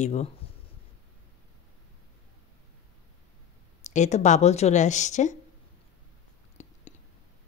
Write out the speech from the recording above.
দিব। এই তো বাবল চলে আসছে।